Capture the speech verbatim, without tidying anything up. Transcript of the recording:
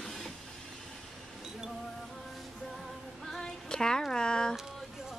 Kara.